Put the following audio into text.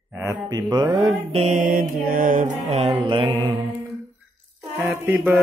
Happy birthday, dear Alan. Happy birthday.